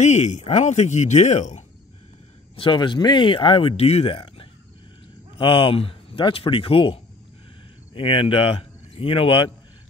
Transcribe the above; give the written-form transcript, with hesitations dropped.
I don't think you do. So if it's me, I would do that. That's pretty cool. And you know what?